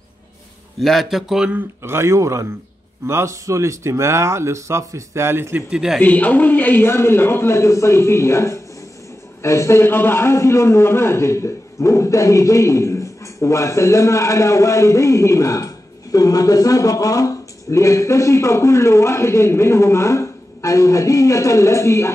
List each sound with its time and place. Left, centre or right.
0.7 s a man's voice: centre
1.8 s a man's voice: right
5.7 s a man's voice: centre
5.9 s a man's voice: left